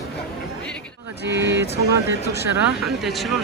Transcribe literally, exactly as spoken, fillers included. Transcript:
가지 청와대 쪽셔라 한테 칠월.